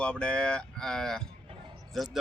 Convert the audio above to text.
આપણે જસદણ.